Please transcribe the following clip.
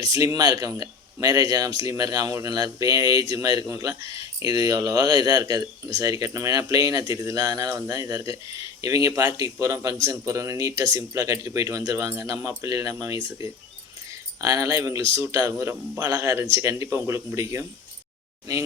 ஸ்லிம்மாக இருக்கவங்க, மேரேஜ் ஆகாமல் ஸ்லிம்மாக இருக்க அவங்களுக்கு நல்லாயிருக்கும். ஏஜ் மாதிரி இருக்கவங்களுக்குலாம் இது அவ்வளோவாக இதாக இருக்காது இந்த சாரி கட்டினோம்னா. ஏன்னா ப்ளெயினாக தெரியுதுல்ல, அதனால் வந்தால் இதாக இருக்குது. இவங்க பார்ட்டிக்கு போகிறோம், ஃபங்க்ஷன் போகிறோம்னு நீட்டாக சிம்பிளாக கட்டிட்டு போயிட்டு வந்துடுவாங்க. நம்ம பிள்ளைகள் நம்ம வயசுக்கு, அதனால் இவங்களுக்கு சூட் ஆகும். ரொம்ப அழகாக இருந்துச்சு. கண்டிப்பாக உங்களுக்கு பிடிக்கும். நீங்கள்.